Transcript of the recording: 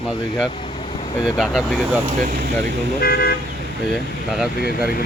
মাঝিরঘাট। এই যে ঢাকার দিকে যাচ্ছে গাড়িগুলো, এই যে ঢাকার দিকে গাড়িগুলো।